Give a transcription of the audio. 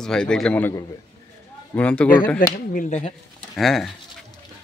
ভাই দেখলে মনে করবে। ঘুরান্ত গরুটা। দেখেন মিল দেখেন। হ্যাঁ।